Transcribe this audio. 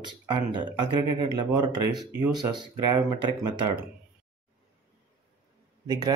And accredited laboratories uses gravimetric method. The